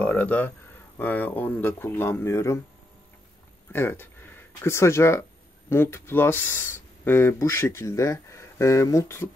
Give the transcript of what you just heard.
Arada. Onu da kullanmıyorum. Evet. Kısaca Multiplus bu şekilde.